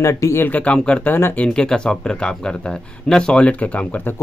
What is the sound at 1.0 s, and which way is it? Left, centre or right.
Speech, left.